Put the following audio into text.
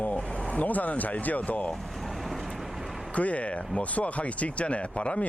농사는 잘 지어도 그해 수확하기 직전에 바람이